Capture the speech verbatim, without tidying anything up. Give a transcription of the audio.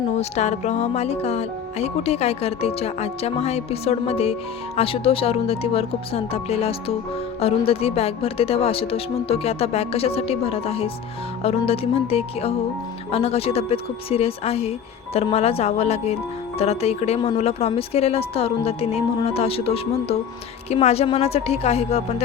No star प्रवाह मालिका आई कुठे काय करतेच्या आजच्या महा एपिसोडमध्ये आशुतोष अरुंधतीवर खूप संतापलेला असतो. अरुंधती बॅग भरते तेव्हा आशुतोष म्हणतो की आता बॅग कशासाठी भरत आहेस? अरुंधती म्हणते की अहो, अनघाची तब्येत खूप सिरियस आहे, तर मला जावं लागेल. तर आता इकडे मनूला प्रॉमिस केलेलं असतं अरुंधतीने, म्हणून आता आशुतोष म्हणतो की माझ्या मनाचं ठीक आहे गं, पण त्या.